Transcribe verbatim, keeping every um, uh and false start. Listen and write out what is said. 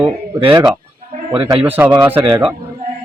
രേഖ, ഒരു കൈവശാവകാശ രേഖ.